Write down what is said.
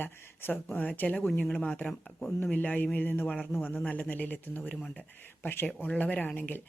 ചില കുഞ്ഞുങ്ങൾ മാത്രം ഒന്നുമില്ലായ്മയിൽ നിന്ന് വളർന്നു വന്ന് നല്ല നിലയിലെത്തുന്നവരുമുണ്ട്. പക്ഷേ ഉള്ളവരാണെങ്കിൽ.